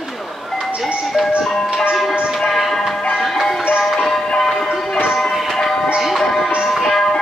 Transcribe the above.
乗車口1号車から3号車と6号車から15号車で。